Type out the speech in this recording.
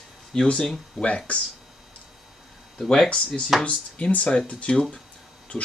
Using wax. The wax is used inside the tube to